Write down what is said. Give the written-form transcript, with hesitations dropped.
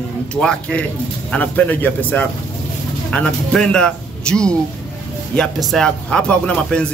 Mtu wake, anakupenda juu ya pesa yako, anakupenda juu ya pesa yako. Hapa hakuna mapenzi.